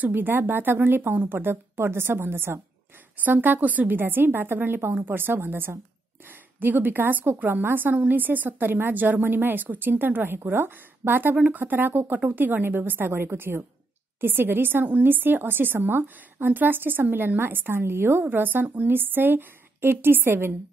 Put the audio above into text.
सुविधा वातावरणले पाउनु पर्दछ भन्दछ। शंकाको सुविधा चाहिँ वातावरणले पाउनुपर्छ भन्दछ। दिगो विकासको क्रममा सन् 1970मा जर्मनीमा यसको चिन्तन रहेको र वातावरण खतराको कटौती गर्ने व्यवस्था गरेको थियो। त्यसैगरी सन् 1980सम्म अन्तर्राष्ट्रिय सम्मेलनमा स्थान लियो र सन् 1987।